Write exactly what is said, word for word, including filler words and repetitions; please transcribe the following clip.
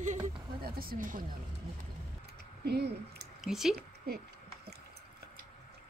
これで私向こうになる。うん。美味しい？うん。